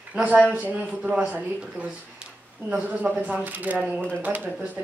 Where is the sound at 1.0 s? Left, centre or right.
Centre.